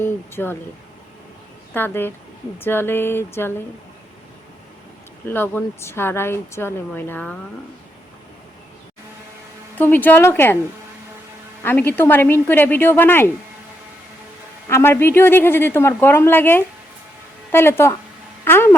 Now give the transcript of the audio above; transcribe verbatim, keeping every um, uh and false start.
জলে, তাদের জলে জলে, লবণ ছাড়াই জলে ময়না। তুমি জলো কেন? আমি কি তোমার মিন করে ভিডিও বানাই? আমার ভিডিও দেখে যদি তোমার গরম লাগে তাহলে তো আমার।